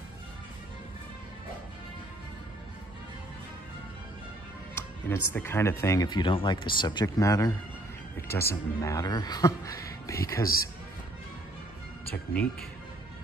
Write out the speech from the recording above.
And it's the kind of thing, if you don't like the subject matter, it doesn't matter because technique.